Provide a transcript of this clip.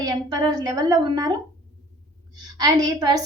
Emperor లెవెల్లో ఉన్నారు. And ఈ పర్సన్.